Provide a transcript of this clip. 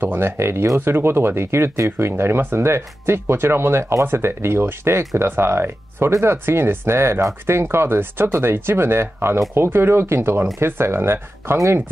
をね、利用することができるっていう風になりますんで、ぜひこちらもね、合わせて利用してください。それでは次にですね、楽天カードです。ちょっとね、一部ね、公共料金とかの決済がね、還元率